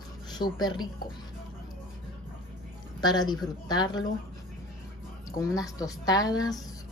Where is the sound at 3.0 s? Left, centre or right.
Centre.